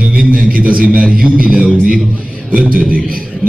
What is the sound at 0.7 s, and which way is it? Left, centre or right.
Speech, right.